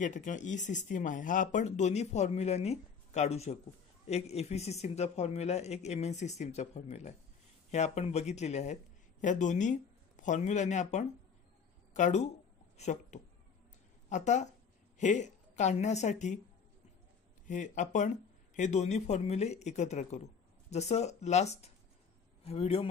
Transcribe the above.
किंवा ई सिस्टीम आहे, हा आपण दोन्ही फॉर्म्युलानी काढू शकू. एक एफई सिस्टीमचा फॉर्म्युला आहे, एक MN सिस्टीमचा फॉर्म्युला आहे. हे आपण बघितलेले आहेत. या दोन्ही फॉर्म्युलाने आपण काढू शकतो. आता हे काढण्यासाठी आपण हे दोन्ही फॉर्म्युले एकत्र करू. जसं लास्ट व्हिडिओ.